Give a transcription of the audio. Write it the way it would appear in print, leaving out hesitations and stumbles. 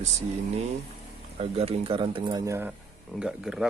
Besi ini agar lingkaran tengahnya nggak gerak.